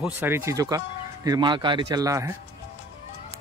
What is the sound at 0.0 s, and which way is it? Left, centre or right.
Speech, centre.